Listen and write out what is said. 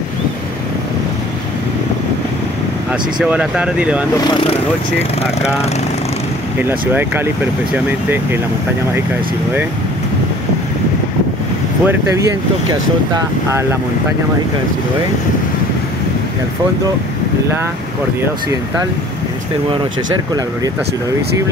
Así se va la tarde y le dando paso a la noche acá en la ciudad de Cali, pero especialmente en la montaña mágica de Siloé. Fuerte viento que azota a la montaña mágica de Siloé. Y al fondo la cordillera occidental en este nuevo anochecer con la glorieta Siloé visible.